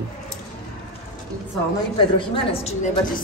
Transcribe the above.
I co? No i Pedro Ximénez, czyli najbardziej